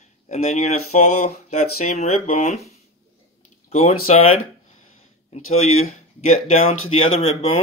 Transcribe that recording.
And then you're going to follow that same rib bone, go inside until you get down to the other rib bone.